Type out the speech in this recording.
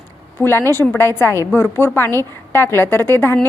फुलाने शिंपडायचं आहे. भरपूर पाणी टाकलं तर ते धान्य.